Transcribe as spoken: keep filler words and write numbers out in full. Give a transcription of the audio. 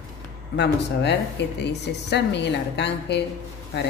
Vamos a ver qué te dice San Miguel Arcángel para